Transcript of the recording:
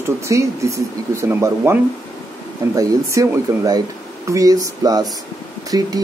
To 3, this is equation number 1, and by LCM we can write 2s plus 3t.